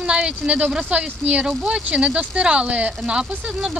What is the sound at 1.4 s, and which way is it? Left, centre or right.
Speech, centre.